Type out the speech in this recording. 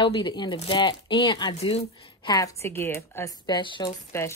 That will be the end of that. And I do have to give a special, special